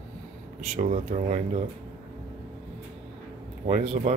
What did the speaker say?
Show that they're lined up. Why is a